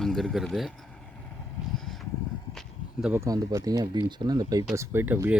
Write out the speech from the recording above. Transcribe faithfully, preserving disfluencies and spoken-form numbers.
அங்கே இருக்கிறது. இந்த பக்கம் வந்து பார்த்திங்க அப்படின்னு சொன்னால் இந்த பைபாஸ் போயிட்டு அப்படியே.